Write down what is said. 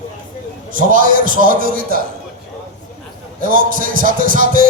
সবাইয়ের সহযোগিতা এবং সেই সাথে সাথে।